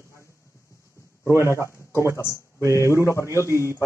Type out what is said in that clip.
Rubén, acá, ¿cómo estás? Bruno Perniotti.